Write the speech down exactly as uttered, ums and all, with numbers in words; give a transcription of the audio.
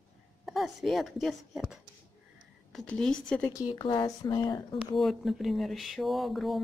А, свет, где свет? Тут листья такие классные. Вот, например, еще огромные.